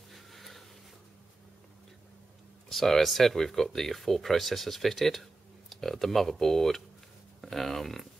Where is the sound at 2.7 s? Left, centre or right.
Centre.